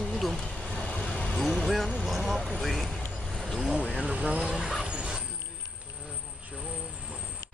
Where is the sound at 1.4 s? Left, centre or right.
Centre.